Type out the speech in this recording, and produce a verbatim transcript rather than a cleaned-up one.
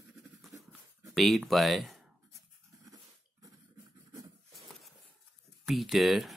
paid by Peter.